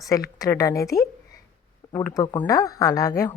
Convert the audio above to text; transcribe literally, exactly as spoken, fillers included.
Silk thread అనేది ఊడిపోకుండా అలాగే.